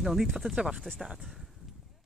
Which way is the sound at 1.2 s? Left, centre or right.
Centre.